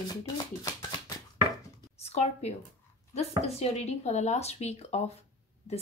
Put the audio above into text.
2020. Scorpio, this is your reading for the last week of this.